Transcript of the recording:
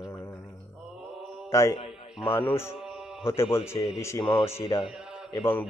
তাই মানুষ হতে বলছে ঋষি মহর্ষিরা এবং।